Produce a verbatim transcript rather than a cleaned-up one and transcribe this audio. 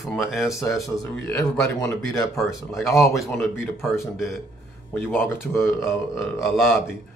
From my ancestors, everybody want to be that person. Like I always want to be the person that when you walk into a, a, a lobby,